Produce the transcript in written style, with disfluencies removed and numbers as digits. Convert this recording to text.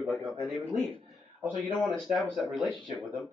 Like, and they would leave. Also, you don't want to establish that relationship with them.